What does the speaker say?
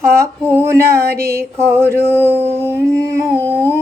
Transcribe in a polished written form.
আপনারে করুণ।